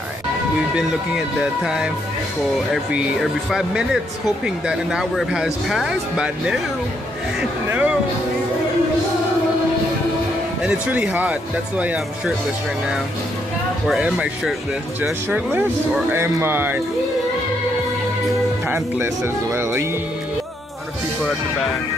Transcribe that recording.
We've been looking at the time for every 5 minutes, hoping that an hour has passed, but no, no. And it's really hot. That's why I'm shirtless right now. Or am I shirtless? Just shirtless? Or am I pantless as well? A lot of people at the back.